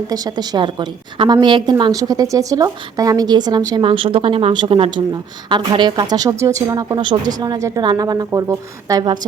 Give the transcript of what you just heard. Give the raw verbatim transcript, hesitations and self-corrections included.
সাথে শেয়ার করি। আমার মেয়ে একদিন মাংস খেতে চেয়েছিল, তাই আমি গিয়েছিলাম সেই মাংসর দোকানে মাংস কেনার জন্য। আর ঘরে কাঁচা সবজিও ছিল না, কোনো সবজি ছিল না যে একটু রান্না বান্না করবো, তাই ভাবছি।